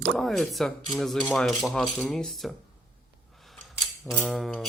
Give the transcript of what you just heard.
Збирається, не займає багато місця.